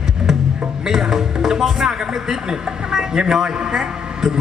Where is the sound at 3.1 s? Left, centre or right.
Centre.